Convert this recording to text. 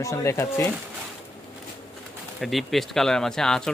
দেখাচ্ছি, deep paste কালারের মাঝে আঁচল।